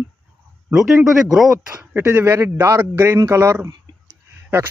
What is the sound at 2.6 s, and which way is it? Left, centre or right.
Speech, right.